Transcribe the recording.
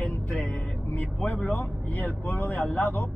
Entre mi pueblo y el pueblo de al lado.